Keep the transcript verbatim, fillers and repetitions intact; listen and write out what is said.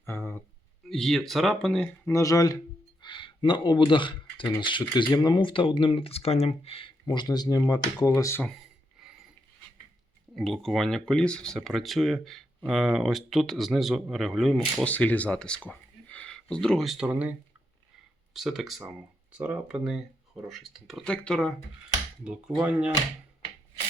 Є царапини, на жаль, на ободах. Це у нас швидкоз'ємна муфта, одним натисканням можна знімати колесо. Блокування коліс, все працює. Ось тут знизу регулюємо по силі затиску. З другої сторони все так само. Царапини, хороший стан протектора, блокування.